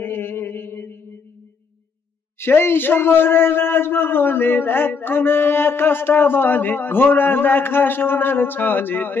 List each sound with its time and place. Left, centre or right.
0.0 s mantra: left
2.3 s a man's voice: left